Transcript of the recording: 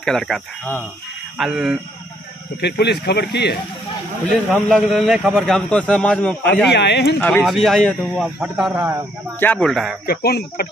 का लड़का था। हाँ। तो फिर पुलिस खबर की है? पुलिस हम लग नहीं खबर के हमको समाज में अभी आए हैं। अभी आई है तो वो फटकार रहा है। क्या बोल रहा है? क्या कौन?